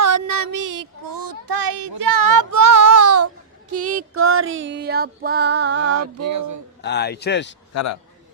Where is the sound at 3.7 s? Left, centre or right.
Right.